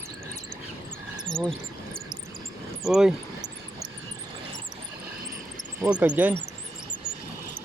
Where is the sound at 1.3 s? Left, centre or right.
Centre.